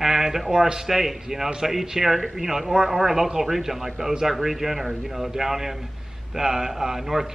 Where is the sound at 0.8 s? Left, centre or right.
Centre.